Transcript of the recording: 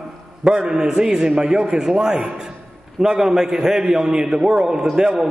burden is easy, my yoke is light. I'm not going to make it heavy on you. The world, the devil,